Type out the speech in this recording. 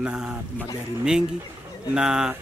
Na magari mengi na.